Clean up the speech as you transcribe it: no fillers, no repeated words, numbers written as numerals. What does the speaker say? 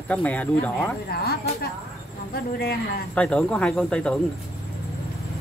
Cá mè đuôi đỏ. Đuôi đỏ có, còn có đuôi đen là tai tượng, có hai con tai tượng.